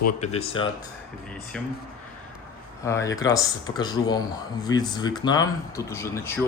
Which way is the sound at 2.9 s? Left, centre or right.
Centre.